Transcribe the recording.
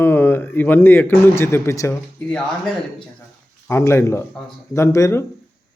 ఇవన్నీ ఎక్కడి నుంచి తెప్పించావు? ఇది ఆన్లైన్లో తెప్పించాను సార్. ఆన్లైన్లో? అవును సార్. దాని పేరు?